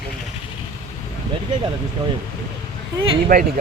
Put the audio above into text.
బయటికే కదా తీసుకోపోయేది. ఈ బయటికి.